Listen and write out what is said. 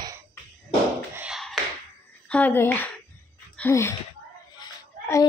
आ गया।